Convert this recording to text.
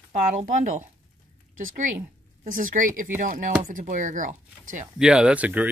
Bottle bundle. Just green. This is great if you don't know if it's a boy or a girl, too. Yeah, that's a great.